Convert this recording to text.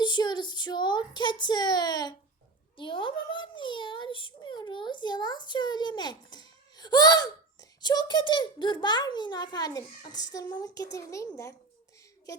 Düşüyoruz, çok kötü. Diyor babaanne ya, düşmüyoruz. Yalan söyleme. Ah! Çok kötü. Dur, bağırmayın efendim. Atıştırmalık getireyim de.